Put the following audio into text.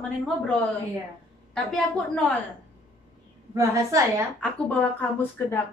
Temenin ngobrol. Iya. Tapi aku nol. Bahasa ya. Aku bawa kamus ke.